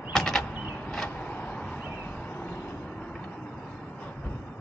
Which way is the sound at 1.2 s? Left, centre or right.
Left.